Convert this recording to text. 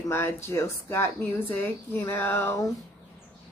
My Jill Scott music, you know.